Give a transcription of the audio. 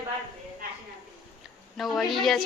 9 વાગી ગયા.